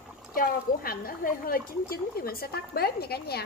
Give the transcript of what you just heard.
Cho củ hành nó hơi hơi chín chín thì mình sẽ tắt bếp nha cả nhà.